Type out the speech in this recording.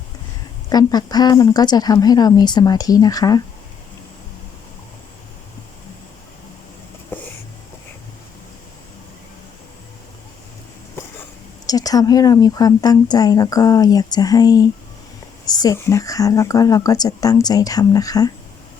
การปักผ้ามันก็จะทำให้เรามีสมาธินะคะ จะทำให้เรามีความตั้งใจแล้วก็อยากจะให้เสร็จนะคะ แล้วก็เราก็จะตั้งใจทำนะคะ